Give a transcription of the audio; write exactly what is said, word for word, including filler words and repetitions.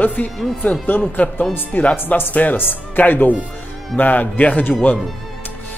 Luffy enfrentando o capitão dos Piratas das Feras, Kaido, na Guerra de Wano.